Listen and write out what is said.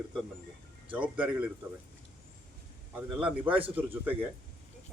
ಇರ್ತದೆ, ನಮಗೆ ಜವಾಬ್ದಾರಿಗಳಿರ್ತವೆ. ಅದನ್ನೆಲ್ಲ ನಿಭಾಯಿಸೋದ್ರ ಜೊತೆಗೆ.